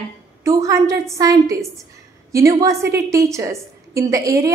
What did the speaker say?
200 scientists, university teachers in the area.